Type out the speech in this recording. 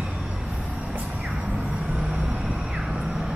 (no speech)